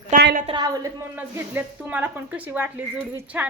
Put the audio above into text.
तायला तर आवडलेत म्हणूनच घेतलेत. तुम्हाला पण कशी वाटली जोडवी? छान.